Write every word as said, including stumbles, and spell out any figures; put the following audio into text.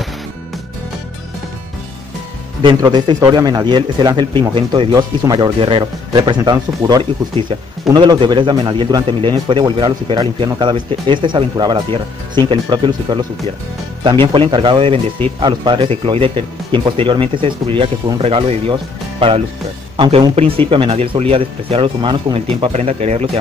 Dentro de esta historia, Amenadiel es el ángel primogénito de Dios y su mayor guerrero, representando su furor y justicia. Uno de los deberes de Amenadiel durante milenios fue devolver a Lucifer al infierno cada vez que éste se aventuraba a la tierra, sin que el propio Lucifer lo supiera. También fue el encargado de bendecir a los padres de Chloe Decker, quien posteriormente se descubriría que fue un regalo de Dios para Lucifer. Aunque en un principio Amenadiel solía despreciar a los humanos, con el tiempo aprende a quererlos y a